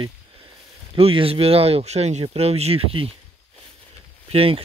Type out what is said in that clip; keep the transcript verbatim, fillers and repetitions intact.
Ludzie zbierają wszędzie prawdziwki. Piękne.